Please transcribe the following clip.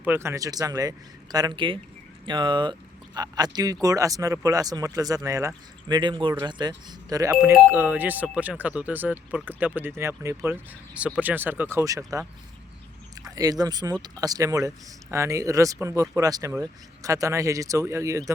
फळ खाण्यासाठी चांगलं आहे, कारण की अति गोड असणारं फळ असं म्हटलं जात नाही याला, मिडियम गोड राहतं. तर आपण एक जे सफरचंद खातो तसं त्या पद्धतीने आपण हे फळ सफरचंदसारखं खाऊ शकता. एकदम स्मूथ असल्यामुळे आणि रस पण भरपूर असल्यामुळे खाताना ह्याची चव एकदम.